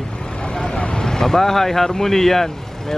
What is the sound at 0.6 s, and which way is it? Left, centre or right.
Speech, left.